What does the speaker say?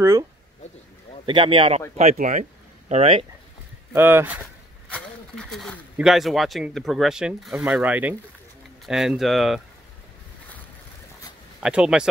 Crew. They got me out on pipeline. All right. You guys are watching the progression of my riding, and I told myself.